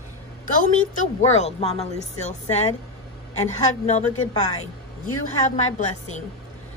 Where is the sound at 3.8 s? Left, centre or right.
Left.